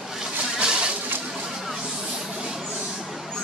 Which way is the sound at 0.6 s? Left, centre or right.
Right.